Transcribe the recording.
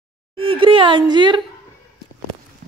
Negeri anjir.